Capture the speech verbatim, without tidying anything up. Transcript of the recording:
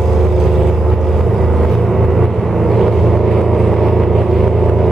(no speech)